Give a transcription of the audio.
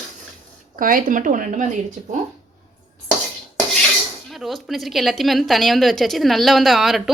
காயத்தை மட்டும் ஒன்று ரெண்டுமே வந்து இடிச்சுப்போம். நம்ம ரோஸ்ட் பண்ணி வச்சிருக்க எல்லாத்தையுமே வந்து தனியாக வந்து வச்சாச்சு. இது நல்லா வந்து ஆறட்டும்.